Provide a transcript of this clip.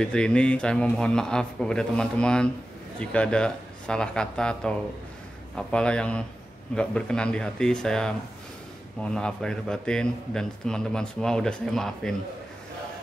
Fitri ini saya memohon maaf kepada teman-teman jika ada salah kata atau apalah yang nggak berkenan di hati. Saya mohon maaf lahir batin dan teman-teman semua udah saya maafin.